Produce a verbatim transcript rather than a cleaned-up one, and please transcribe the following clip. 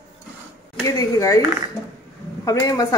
ये देखिए गाइस, हमने मसाला।